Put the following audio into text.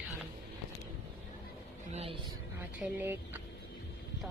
Guys, આ છે lake. તો.